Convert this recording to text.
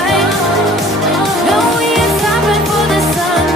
No, we ain't stopping for the sun.